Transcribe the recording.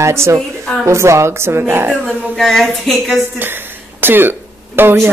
So we'll vlog some of that. The limo guy take us to oh yeah.